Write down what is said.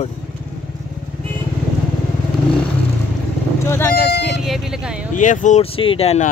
14 अगस्त के लिए भी लगाए हो। ये फूड स्ट्रीट है।